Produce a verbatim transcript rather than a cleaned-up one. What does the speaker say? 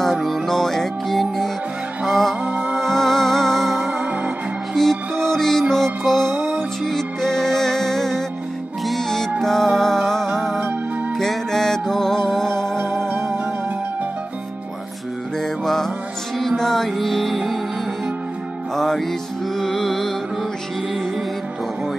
の駅に、ああ一人残してきたけれど、忘れはしない愛する人。